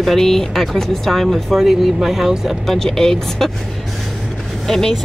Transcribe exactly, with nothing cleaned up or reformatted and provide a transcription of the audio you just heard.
Everybody at Christmas time before they leave my house a bunch of eggs. It may